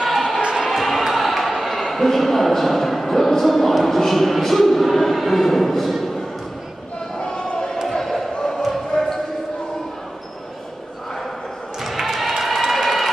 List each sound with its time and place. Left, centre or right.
0.0 s music: centre
0.4 s music: right
0.7 s music: centre
1.9 s speech: centre
7.9 s basketball bounce: centre
8.4 s a sound: centre
8.6 s basketball bounce: centre
11.8 s a sound: centre
12.4 s crowd: centre